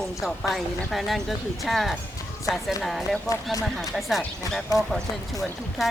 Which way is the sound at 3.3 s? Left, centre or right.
Left.